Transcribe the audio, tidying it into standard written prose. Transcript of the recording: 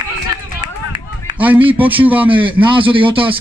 Aj my počúvame názory, otázky.